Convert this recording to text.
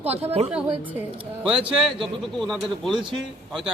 কথাবার্তা হয়েছে? হয়েছে, যতটুকু ওনাদের বলেছি হয়তো।